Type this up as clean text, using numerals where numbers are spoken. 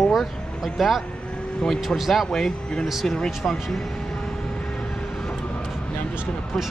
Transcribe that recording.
Forward like that, going towards that way, you're going to see the ridge function. Now I'm just going to push.